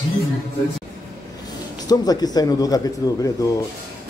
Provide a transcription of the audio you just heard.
Estamos aqui saindo do gabinete do vereador.